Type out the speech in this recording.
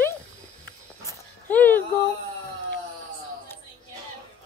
Here you go.